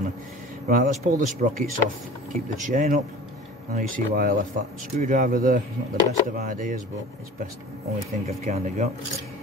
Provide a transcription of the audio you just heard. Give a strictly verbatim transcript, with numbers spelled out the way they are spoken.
Right, let's pull the sprockets off, keep the chain up. Now you see why I left that screwdriver there. Not the best of ideas, but it's best only thing I've kind of got.